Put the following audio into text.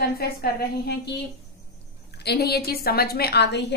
Confess कर रहे हैं कि इन्हें ये चीज समझ में आ गई है।